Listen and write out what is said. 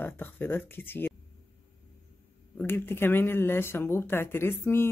تخفيضات كتير. وجبت كمان الشامبو بتاع تريسمي.